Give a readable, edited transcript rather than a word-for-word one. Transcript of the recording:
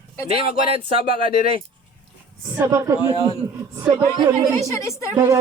Di magkuha saba ka dire. Saba ka diri. Saba ka diri. Intermission.